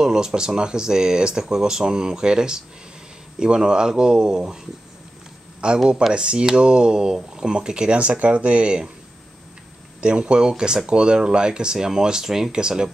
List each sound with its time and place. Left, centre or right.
0.0 s speech: centre
5.6 s speech: right
9.9 s speech: right; by 12.5 s centre
12.5 s speech: right